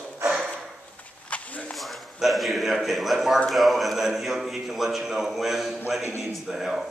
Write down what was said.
That's fine. That dude, okay, let Mark know, and then he can let you know when he needs the help.